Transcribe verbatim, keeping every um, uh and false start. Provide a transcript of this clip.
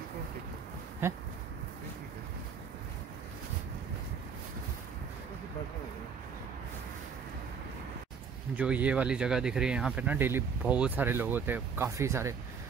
हैं? जो ये वाली जगह दिख रही है यहाँ पे ना डेली बहुत सारे लोग होते हैं, काफ़ी सारे।